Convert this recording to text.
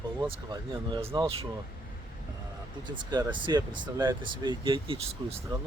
Полонского. Не, ну я знал, что путинская Россия представляет из себя идиотическую страну.